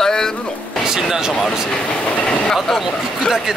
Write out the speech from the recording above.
えるの？診断書もあるし、あともう行くだけ。